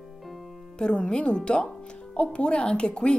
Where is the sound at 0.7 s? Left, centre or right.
Left.